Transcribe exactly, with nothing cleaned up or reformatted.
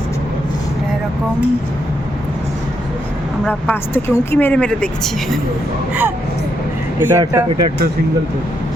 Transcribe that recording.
এরকম আমরা পাশ থেকে উঁকি মেরে মেরে দেখছি। এটা একটা এটা একটা সিঙ্গেল।